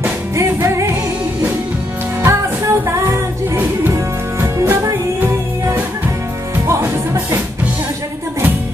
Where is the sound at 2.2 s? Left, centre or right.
Right.